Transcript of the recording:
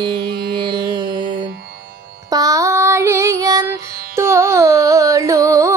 பாழியன் தோளு.